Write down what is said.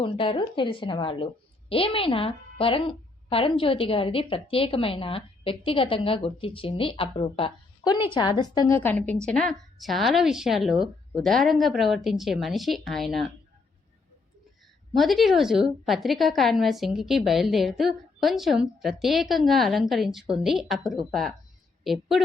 ఉంటారు తెలిసిన వాళ్ళు. ఏమైనా పరంజ్యోతి గారిది ప్రత్యేకమైన వ్యక్తిగతంగా గుర్తించింది అపురూప. కొన్ని చాదస్తంగా కనిపించినా చాలా విషయాల్లో ఉదారంగా ప్రవర్తించే మనిషి ఆయన. మొదటి రోజు పత్రికా కాన్వాసింగ్కి బయలుదేరుతూ కొంచెం ప్రత్యేకంగా అలంకరించుకుంది అపురూప. ఎప్పుడు.